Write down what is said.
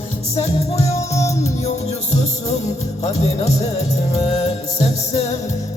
Sen bu yolun yolcususun, hadi naz etme, sev sev.